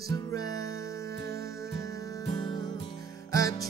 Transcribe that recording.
Around. I